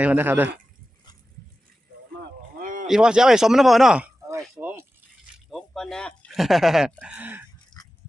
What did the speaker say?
เพิ่นนะครับเด้อ อีพ่อสิเอาไว้สมนะพ่อเนาะ เอาไว้สม สมก่อนนะ